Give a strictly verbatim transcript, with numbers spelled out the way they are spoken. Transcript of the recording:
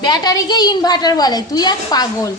ব্যাটারিকে inverter বলে, তুই এক পাগল।